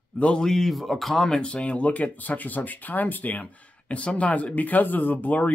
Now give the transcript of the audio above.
They'll leave a comment saying, look at such and such timestamp. And sometimes, because of the blurry